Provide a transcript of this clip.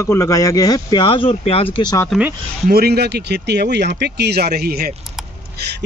को लगाया गया है। प्याज और प्याज के साथ में मोरिंगा की खेती है वो यहाँ पे की जा रही है।